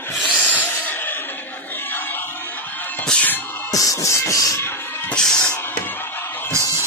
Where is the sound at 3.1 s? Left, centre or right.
Centre.